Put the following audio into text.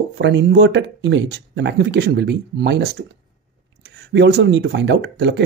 For an inverted image, the magnification will be -2. We also need to find out the location.